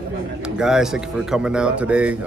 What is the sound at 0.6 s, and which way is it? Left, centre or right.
Speech, centre.